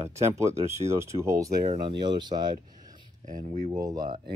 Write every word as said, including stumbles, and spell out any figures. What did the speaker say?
Template. There, see those two holes there and on the other side, and we will uh,